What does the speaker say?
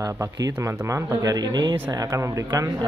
Pagi teman-teman, pagi hari ini saya akan memberikan